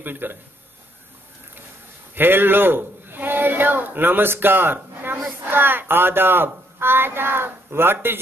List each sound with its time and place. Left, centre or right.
0.0 s a man's voice: right
2.1 s a man's voice: right